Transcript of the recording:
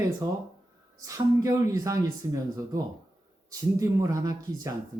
에서 3개월 이상 있으면서도 진딧물 하나 끼지 않습니다.